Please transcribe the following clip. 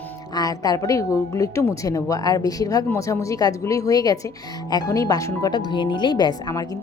আর তারপরে ওগুলো একটু মুছে নেবো। আর বেশিরভাগ মোছামুছি কাজগুলোই হয়ে গেছে, এখন এই বাসন কটা ধুয়ে নিলেই ব্যাস আমার কিন্তু।